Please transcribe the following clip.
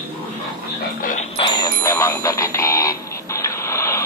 Memang tadi di.